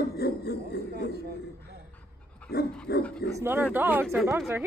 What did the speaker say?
It's not our dogs. Our dogs are here.